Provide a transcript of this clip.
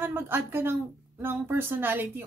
Mag-add ka ng personality.